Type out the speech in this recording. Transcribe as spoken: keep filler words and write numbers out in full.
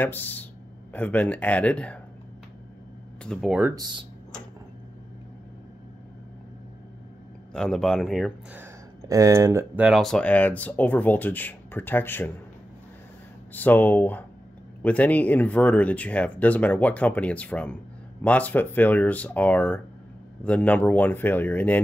Clamps have been added to the boards on the bottom here, and that also adds overvoltage protection. So with any inverter that you have, doesn't matter what company it's from, MOSFET failures are the number one failure in any